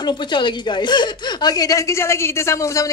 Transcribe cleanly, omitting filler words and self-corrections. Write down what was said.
Belum pecah lagi, guys. Okey, dan kejap lagi kita sambung bersama.